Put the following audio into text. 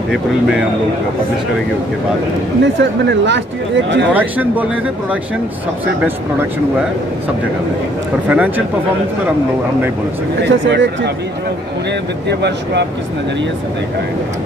अप्रैल में हम लोग पब्लिश करेंगे, उसके बाद। नहीं सर, मैंने लास्ट ईयर एक चीज प्रोडक्शन बोलने से प्रोडक्शन सबसे बेस्ट प्रोडक्शन हुआ है सब जगह में, पर फाइनेंशियल परफॉर्मेंस पर हम नहीं बोल सकते। अच्छा सर, एक चीज, अभी जो पूरे वित्तीय वर्ष को आप किस नजरिए से देख रहे हैं?